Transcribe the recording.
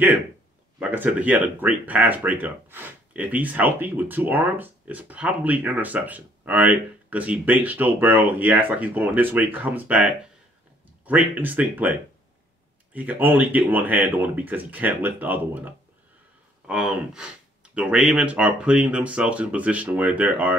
Again, like I said, he had a great pass breakup. If he's healthy with two arms, it's probably interception, all right? Because he baits Joe Burrow. He acts like he's going this way, comes back. Great instinct play. He can only get one hand on it because he can't lift the other one up. The Ravens are putting themselves in position where there are